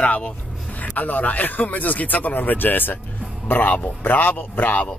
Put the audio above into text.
Bravo. Allora, è un mezzo schizzato norvegese. Bravo, bravo, bravo.